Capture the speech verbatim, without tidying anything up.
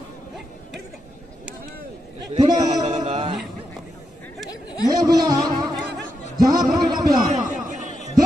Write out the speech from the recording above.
जहां पर।